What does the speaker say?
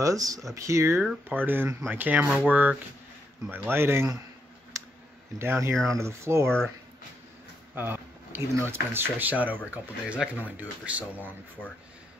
Up here, pardon my camera work, my lighting, and down here onto the floor. Even though it's been stretched out over a couple days, I can only do it for so long before.